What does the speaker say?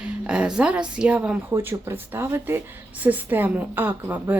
Зараз я вам хочу представити систему Aqua.